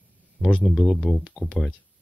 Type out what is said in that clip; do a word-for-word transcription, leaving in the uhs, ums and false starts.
Можно было бы его покупать.